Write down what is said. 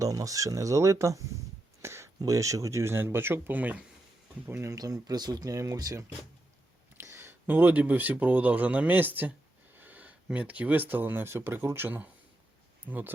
У нас ще не залита, бо я ще хотів зняти бачок помити. Бо в ньому там присутня емульсія. Ну, вроде бы всі провода вже на місці. Метки виставлені, все прикручено. Ну, це